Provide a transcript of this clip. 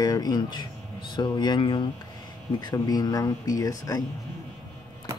Inch. So, yan yung ibig sabihin ng PSI.